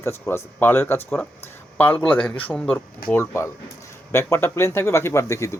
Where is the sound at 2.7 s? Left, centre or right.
Left.